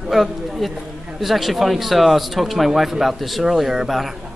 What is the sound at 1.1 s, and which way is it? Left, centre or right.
Speech, centre.